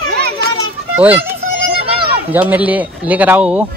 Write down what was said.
ओए जाओ मेरे लिए लेकर आओ।